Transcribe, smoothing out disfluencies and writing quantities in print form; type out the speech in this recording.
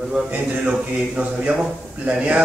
Entre lo que nos habíamos planeado.